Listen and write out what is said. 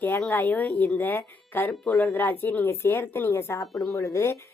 தேங்காயும் இந்த கருப்பு உலர் திராட்சையும் நீங்கள் சேர்த்து நீங்கள் சாப்பிடும் பொழுது.